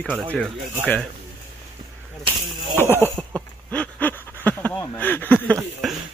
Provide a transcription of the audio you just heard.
Got it too. Okay. Come on, man.